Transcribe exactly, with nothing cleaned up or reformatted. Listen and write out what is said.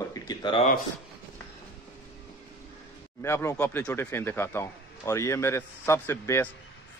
Market की तरफ। मैं आप लोगों को अपने छोटे फैन दिखाता हूँ और ये मेरे सबसे बेस्ट।